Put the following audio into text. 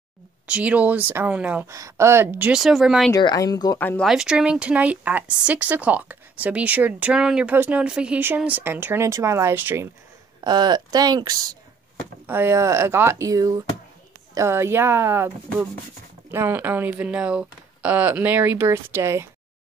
Jeetles, I don't know. Just a reminder, I'm live streaming tonight at 6 o'clock. So be sure to turn on your post notifications and turn into my live stream. Thanks. I got you. Yeah, I don't even know. Merry birthday.